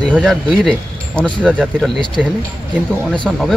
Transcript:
2002ରେ ଅନୁସୂଚିତ ଜାତିର ଲିଷ୍ଟ ହେଲେ, କିନ୍ତୁ 1990।